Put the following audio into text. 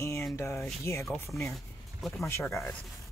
And yeah, go from there. Look at my shirt, guys.